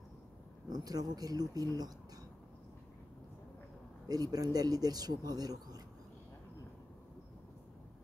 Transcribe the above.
Non trovo che lupi in lotta per i brandelli del suo povero corpo.